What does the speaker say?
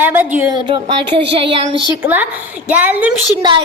Merhaba diyorum arkadaşlar yanlışlıkla. Geldim şimdi.